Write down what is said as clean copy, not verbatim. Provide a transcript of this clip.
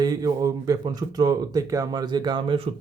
ব্যাপন সূত্র থেকে আমার যে গামের সূত্র।